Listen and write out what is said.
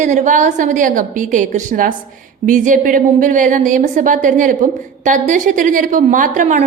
നിർവാഹക സമിതി അംഗം PK Krishnadas. ബിജെപിയുടെ മുമ്പിൽ വരുന്ന നിയമസഭാ തെരഞ്ഞെടുപ്പും തദ്ദേശ തെരഞ്ഞെടുപ്പും മാത്രമാണ്.